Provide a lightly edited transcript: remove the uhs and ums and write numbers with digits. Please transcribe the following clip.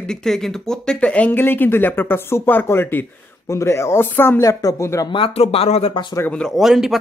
দিক থেকে কিন্তু প্রত্যেকটা অ্যাঙ্গেলেই কিন্তু ল্যাপটপটা সুপার কোয়ালিটির বন্ধুরা, অসাম ল্যাপটপ বন্ধুরা, মাত্র 12,500 টাকা বন্ধুরা। ওয়ারেন্টি।